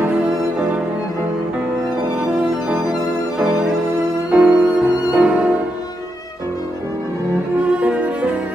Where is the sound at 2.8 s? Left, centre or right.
Centre.